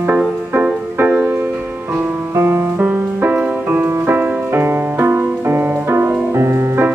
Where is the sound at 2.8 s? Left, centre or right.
Right.